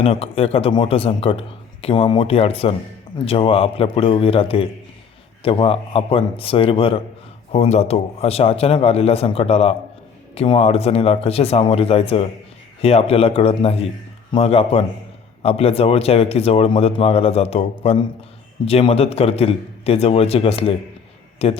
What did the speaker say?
अचानक एखादं मोठं संकट किंवा मोठी अडचण जेव्हा आपल्यापुढे उभी राहते, तेव्हा आपण सैरभैर होऊन जातो. अशा अचानक आलेल्या संकटाला किंवा अडचणीला कसे सामोरे जायचं हे आपल्याला कळत नाही. मग आपण आपल्या जवळच्या व्यक्तीजवळ मदत मागायला जातो, पण जे मदत करतील ते जवळचे कसले ते.